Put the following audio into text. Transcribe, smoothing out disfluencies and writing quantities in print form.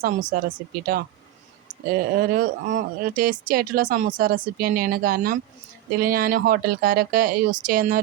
Samosa recipe കേട്ടോ. ഒരു tasty ആയിട്ടുള്ള സമൂസ റെസിപ്പി തന്നെയാണ്. കാരണം ഇതിൽ ഞാൻ ഹോട്ടൽക്കാരൊക്കെ യൂസ് ചെയ്യുന്ന.